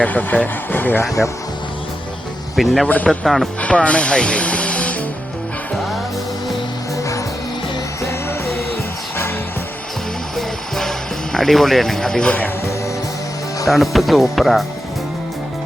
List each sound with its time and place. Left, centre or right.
0.0 s speech: left
2.6 s speech: centre
3.6 s speech: left
6.9 s music: left
8.0 s music: left
10.3 s music: centre
13.7 s speech: centre